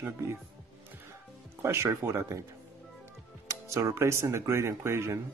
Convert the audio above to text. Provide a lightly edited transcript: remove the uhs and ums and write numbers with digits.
Of b. Quite straightforward, I think. So replacing the gradient equation